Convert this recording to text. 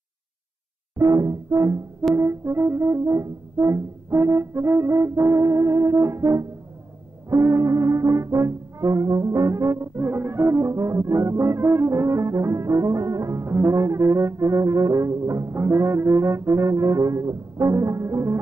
(no speech)